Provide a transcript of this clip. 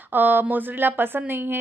Mozzarella पसंद नहीं है।